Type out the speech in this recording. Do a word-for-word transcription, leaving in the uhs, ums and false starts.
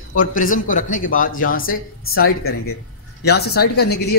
और प्रिज्म को रखने के बाद यहाँ से साइड करेंगे। यहाँ से साइड करने के लिए।